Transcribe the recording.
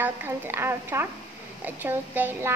Welcome to our talk. I chose.